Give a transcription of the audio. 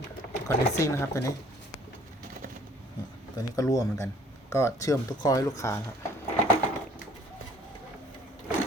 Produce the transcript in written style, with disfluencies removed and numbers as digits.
Condensing นะครับตัวนี้ ตัวนี้ก็รั่วเหมือนกัน ก็เชื่อมทุกข้อให้ลูกค้านะครับ